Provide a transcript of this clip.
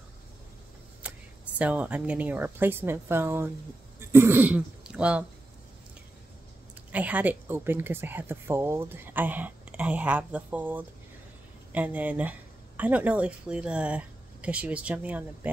So I'm getting a replacement phone. Well, I had it open because I had the fold. I have the fold. And then I don't know if Leela, because she was jumping on the bed.